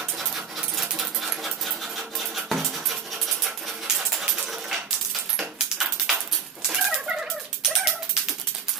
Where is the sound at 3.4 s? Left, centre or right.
Centre.